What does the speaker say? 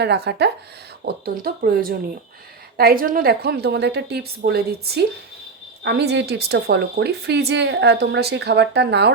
রাখাটা অত্যন্ত প্রয়োজনীয়। তাই জন্য দেখো, আমি তোমাদের একটা টিপস বলে দিচ্ছি। আমি যে টিপসটা ফলো করি, ফ্রিজে তোমরা সেই খাবারটা নাও।